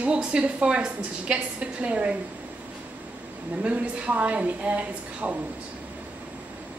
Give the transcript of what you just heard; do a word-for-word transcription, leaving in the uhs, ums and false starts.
She walks through the forest until she gets to the clearing, and the moon is high and the air is cold.